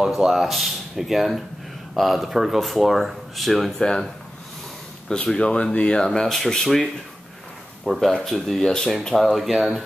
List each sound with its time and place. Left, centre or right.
0.1 s speech: centre
5.1 s speech: centre
6.0 s speech: centre
9.1 s speech: centre